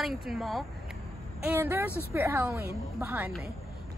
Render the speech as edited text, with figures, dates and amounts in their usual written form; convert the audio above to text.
Huntington Mall, and there's a Spirit Halloween behind me.